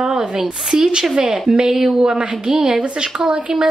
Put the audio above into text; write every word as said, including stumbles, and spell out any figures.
Provem. Se tiver meio amarguinha, aí vocês coloquem mais